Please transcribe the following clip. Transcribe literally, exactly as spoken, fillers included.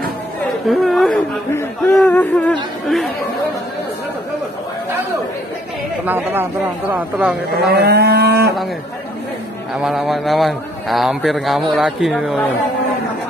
Tenang, tenang, tenang, tenang, tenang, tenang, tenang. Aman, aman, aman. Hampir ngamuk lagi nih, teman-teman.